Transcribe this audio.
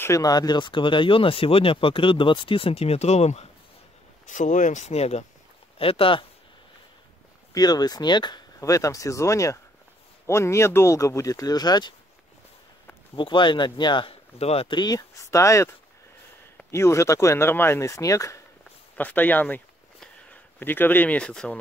Вершина Адлеровского района сегодня покрыт 20-сантиметровым слоем снега. Это первый снег в этом сезоне. Он недолго будет лежать. Буквально дня 2-3 стает. И уже такой нормальный снег, постоянный, в декабре месяце у нас.